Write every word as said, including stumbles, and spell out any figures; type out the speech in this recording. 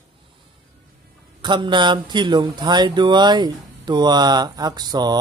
คำนามที่ลงท้ายด้วยตัวอักษ